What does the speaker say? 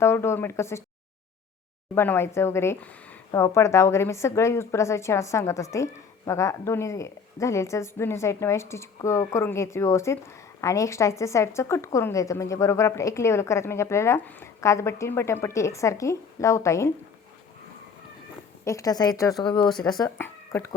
Doormat कसं बनवायचं वगैरे, पडदा वगैरे मी सगळं युजफुल असं छान सांगत असते. बघा, दोन्ही झालेलं दोन्ही साईडनं स्टिच करून घ्यायचं व्यवस्थित आणि एक्स्ट्राच्या साईडचं कट करून घ्यायचं, म्हणजे बरोबर आपलं एक लेवल करायचं, म्हणजे आपल्याला काचबट्टी आणि बटनपट्टी एकसारखी लावता येईल. एक्स्ट्रा साईडचं व्यवस्थित असं कट.